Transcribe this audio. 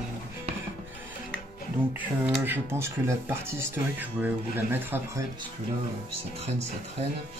Donc je pense que la partie historique, je vais vous la mettre après, parce que là, ça traîne, ça traîne.